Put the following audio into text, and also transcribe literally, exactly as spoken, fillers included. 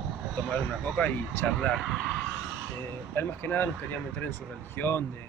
A tomar una coca y charlar. Eh, él más que nada nos quería meter en su religión, de.